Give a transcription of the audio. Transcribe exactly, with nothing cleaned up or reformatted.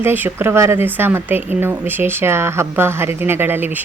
ಅಲ್ಲದೆ ಶುಕ್ರವಾರ ದಿವಸ ಮತ್ತು ಇನ್ನು ವಿಶೇಷ ಹಬ್ಬ ಹರಿದಿನಗಳಲ್ಲಿ.